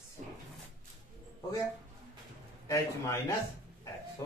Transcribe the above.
हो गया, h minus x.